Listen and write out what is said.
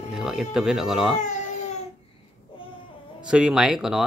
Các bạn yên tâm chất lượng của nó. Sơ đi máy của nó.